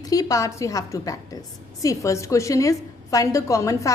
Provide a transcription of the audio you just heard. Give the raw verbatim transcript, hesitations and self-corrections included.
Three parts you have to practice. See, first question is find the common factor.